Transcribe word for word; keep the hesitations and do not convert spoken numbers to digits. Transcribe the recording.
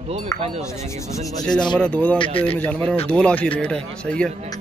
दो में फाइनल हो जाएंगे वजन। अच्छे जानवर है, दो दांत में जानवर है और दो लाख ही रेट है, सही है।